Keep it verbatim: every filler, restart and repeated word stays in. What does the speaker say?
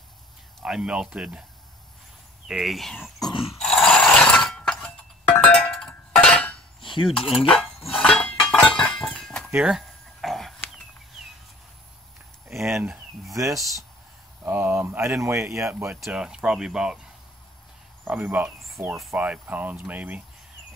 I melted a huge ingot here, and this, um, I didn't weigh it yet, but uh, it's probably about probably about four or five pounds maybe.